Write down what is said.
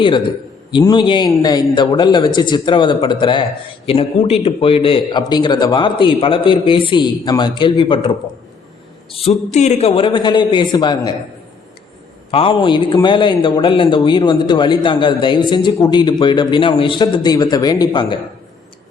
இன்னும் ஏன் இந்த உடல்ல வச்சு சித்திரவதைப்படுத்துற, என்னை கூட்டிட்டு போயிடு அப்படிங்கிறத வார்த்தையை பல பேர் பேசி நம்ம கேள்விப்பட்டிருப்போம். சுத்தி இருக்க உறவுகளே பேசுவாங்க, பாவம் இதுக்கு மேல இந்த உடல்ல இந்த உயிர் வந்துட்டு வலி தாங்காது, தயவு செஞ்சு கூட்டிட்டு போயிடு அப்படின்னு அவங்க இஷ்டத்து தெய்வத்தை வேண்டிப்பாங்க.